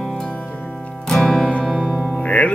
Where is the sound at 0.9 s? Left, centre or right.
Centre.